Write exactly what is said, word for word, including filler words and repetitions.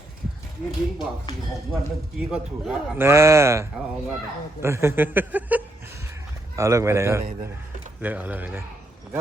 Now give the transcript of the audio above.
นี่ทิ้งบอกสี่หกงวดเมื่อกี้ก็ถูกแล้ว เน่ เอาเอางวด เอาเรื่องไปไหน เลือกเอาเรื่องไปเลย